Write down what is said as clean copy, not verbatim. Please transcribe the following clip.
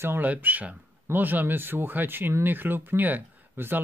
Są lepsze. Możemy słuchać innych lub nie, w